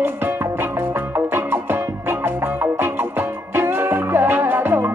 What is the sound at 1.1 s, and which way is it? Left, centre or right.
Music, right.